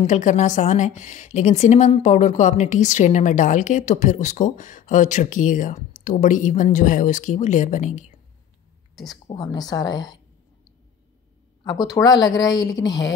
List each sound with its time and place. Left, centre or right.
0.0 s a woman's voice: left
8.9 s a woman's voice: centre
9.3 s speech: centre
11.6 s speech: centre